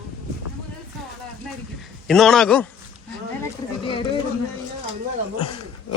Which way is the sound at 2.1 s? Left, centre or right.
Centre.